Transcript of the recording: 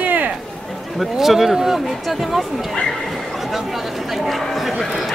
めっちゃ出るね。めっちゃ出ますね。